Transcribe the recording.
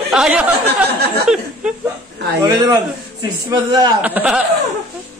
Ayaw. Ayaw. Naman, 6 months na lang.